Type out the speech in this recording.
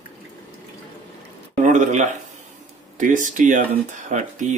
ನೋಡಿದ್ರಲ್ಲ, ಟೇಸ್ಟಿಯಾದಂತಹ ಟೀ.